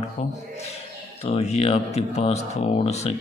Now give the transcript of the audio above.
को। तो ये आपके पास थोड़ा सा।